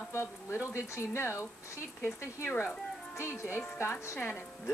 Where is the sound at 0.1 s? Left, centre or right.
Left.